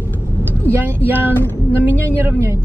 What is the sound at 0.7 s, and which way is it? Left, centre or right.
Speech, right.